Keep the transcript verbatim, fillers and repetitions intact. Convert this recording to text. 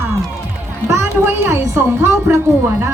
บ้านห้วยใหญ่ส่งเข้าประกวดนะคะ